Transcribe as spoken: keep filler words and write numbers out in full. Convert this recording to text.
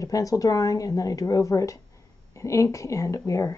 A pencil drawing, and then I drew over it in ink, and we are.